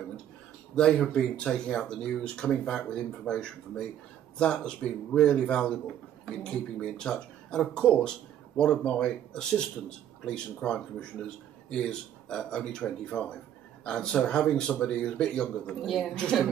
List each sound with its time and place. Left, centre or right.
0.7 s speech: centre